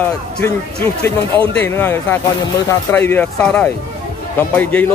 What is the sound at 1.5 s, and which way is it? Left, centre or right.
A man's voice, centre.